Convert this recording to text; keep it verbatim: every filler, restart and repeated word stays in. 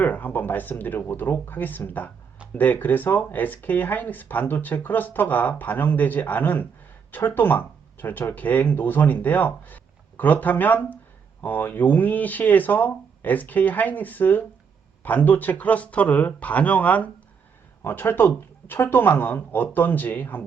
한번 말씀드려 보도록 하겠습니다. 네, 그래서 에스케이 하이닉스 반도체 클러스터가 반영되지 않은 철도망 전철 계획 노선인데요. 그렇다면 어, 용인시에서 에스케이 하이닉스 반도체 클러스터를 반영한 어, 철도, 철도망은 어떤지 한번.